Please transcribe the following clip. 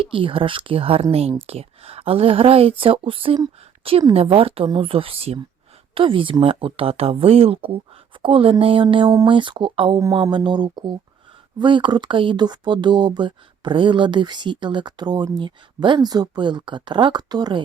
Іграшки гарненькі, але грається усім, чим не варто ну зовсім. То візьме у тата вилку, вколе нею не у миску, а у мамину руку. Викрутка їй до вподоби, прилади всі електронні, бензопилка, трактори.